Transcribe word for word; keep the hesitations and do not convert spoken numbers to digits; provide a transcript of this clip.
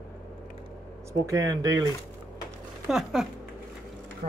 Spokane Daily.